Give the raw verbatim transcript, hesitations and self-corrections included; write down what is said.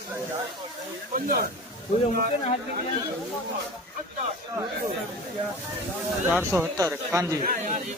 ચારસો સત્તર કાંજી.